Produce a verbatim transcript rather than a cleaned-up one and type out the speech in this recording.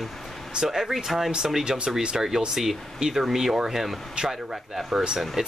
So every time somebody jumps a restart, you'll see either me or him try to wreck that person. It's